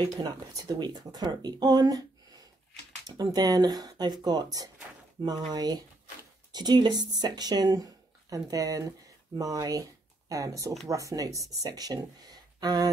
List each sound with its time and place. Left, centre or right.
0.0 s speech: right